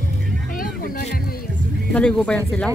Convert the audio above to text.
Ayaw mo nun, ano yun? Naligo ba yan sila?